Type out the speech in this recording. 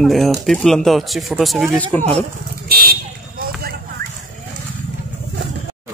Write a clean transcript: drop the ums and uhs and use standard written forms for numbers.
People అంతా వచ్చి photos అవి తీసుకుంటున్నారు.